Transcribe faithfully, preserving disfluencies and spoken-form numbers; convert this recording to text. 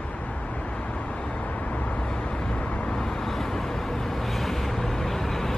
(no speech)